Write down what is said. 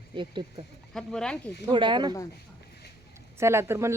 एक टिपका. हातभर आणखी. थोडा ना. चला तर म्हणलं.